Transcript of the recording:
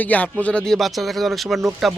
গিয়ে হাত মোজাটা দিয়ে বাচ্চা দেখা যায় অনেক সময় নখটা।